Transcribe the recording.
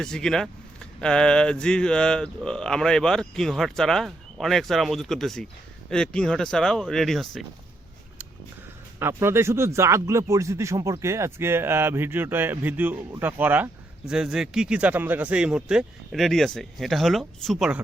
কিনা। জি, আমরা এবার কিং হট চারা অনেক চারা মজুত করতেছি। এই যে কিং হটের চারাও রেডি হচ্ছে। আপনাদের শুধু জাতগুলো পরিস্থিতি সম্পর্কে আজকে ভিডিওটা করা, যে যে কি কি জাত আমাদের কাছে এই মুহূর্তে রেডি আছে। এটা হলো সুপার হট।